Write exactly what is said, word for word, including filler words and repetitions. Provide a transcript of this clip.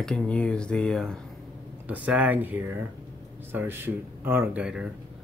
I can use the uh, the sag here, Star Chute Autoguider.